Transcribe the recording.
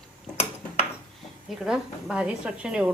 इकडं भाजी स्वच्छ निवडून.